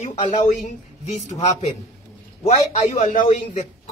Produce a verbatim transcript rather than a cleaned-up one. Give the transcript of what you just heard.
You allowing this to happen? Why are you allowing the